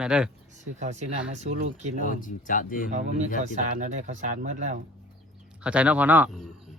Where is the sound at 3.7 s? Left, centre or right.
Right.